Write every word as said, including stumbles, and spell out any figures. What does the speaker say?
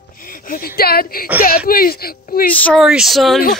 Dad, Dad, please, please. Sorry, son. No.